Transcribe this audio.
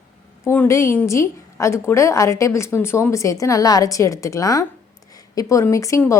பூண்டு, இஞ்சி, அது கூட அரை டேபிள் ஸ்பூன் சோம்பு சேர்த்து நல்லா அரைச்சி எடுத்துக்கலாம். இப்போ ஒரு மிக்சிங்.